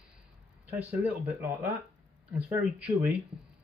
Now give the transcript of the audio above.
Tastes a little bit like that. It's very chewy.